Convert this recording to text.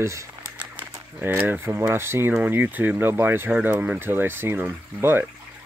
And from what I've seen on YouTube, nobody's heard of them until they've seen them. But